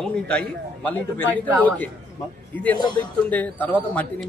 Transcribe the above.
ఇటు అయ్యి మళ్ళీ ఇటు పెరిగితే ఓకే. ఇది ఎంత దిగుతుండే తర్వాత మట్టిని.